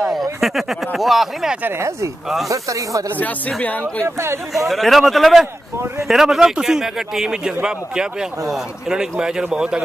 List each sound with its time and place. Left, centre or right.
0.4 s speech: centre
1.8 s speech: right
4.6 s a man's voice: centre